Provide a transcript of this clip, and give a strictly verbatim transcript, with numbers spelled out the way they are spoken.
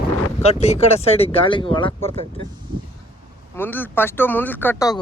ಕಟ್ಟು ಈ ಕಡೆ ಸೈಡಿಗೆ, ಗಾಳಿಗೆ ಒಳಗೆ ಬರ್ತೈತಿ. ಮುಂದ್ಲ್ ಫಸ್ಟು ಮುಂದ್ಲ್ ಕಟ್ಟೋಗು.